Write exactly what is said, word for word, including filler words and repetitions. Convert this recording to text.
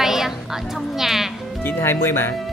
Quay ở trong nhà. chín hai mươi mà.